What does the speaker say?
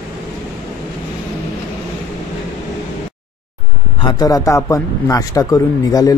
हा तर आता आपण नाश्ता करून निघालेलो.